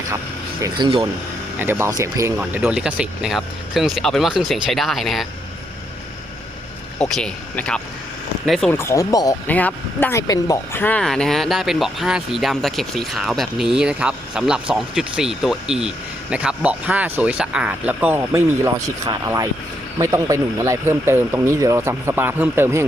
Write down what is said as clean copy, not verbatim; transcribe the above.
ครับเสียงเครื่องยนต์เดี๋ยวเบาเสียงเพลงก่อนเดี๋ยวโดนลิขสิทธิ์นะครับเครื่องเอาเป็นว่าเครื่องเสียงใช้ได้นะฮะ โอเคนะครับ ในส่วนของเบาะนะครับได้เป็นเบาะผ้านะฮะได้เป็นเบาะผ้าสีดำตะเข็บสีขาวแบบนี้นะครับสำหรับ 2.4 ตัว E นะครับเบาะผ้าสวยสะอาดแล้วก็ไม่มีรอยฉีกขาดอะไร ไม่ต้องไปหนุนอะไรเพิ่มเติมตรงนี้เดี๋ยวเราทำสปาเพิ่มเติมให้อย่าง